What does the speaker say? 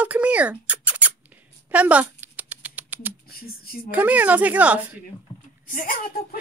Come here. Pemba. She's Come here and I'll take it off. She's like, ah, don't put